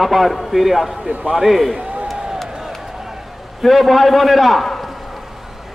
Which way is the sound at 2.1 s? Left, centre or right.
Right.